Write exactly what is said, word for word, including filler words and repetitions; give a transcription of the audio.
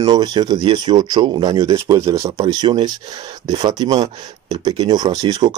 Novecientos dieciocho, un año después de las apariciones de Fátima, el pequeño Francisco.